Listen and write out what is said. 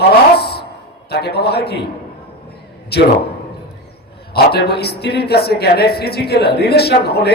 ফরজ, তাকে বলা হয় কি? জুনুব। অতএব স্ত্রীর কাছে গেলে ফিজিক্যাল রিলেশন হলে।